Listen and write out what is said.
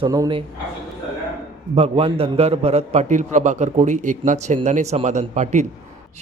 सोनवणे, भगवान धनगर, भरत पाटील, प्रभाकर कोळी, एकनाथ शेंदाने, समाधान पाटील.